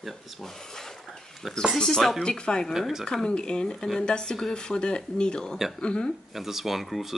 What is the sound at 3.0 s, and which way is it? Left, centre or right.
Speech, centre.